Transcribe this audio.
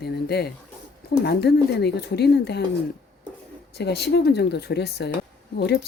되는데, 그 만드는 데는 이거 졸이는데 한 제가 15분 정도 졸였어요. 어렵지.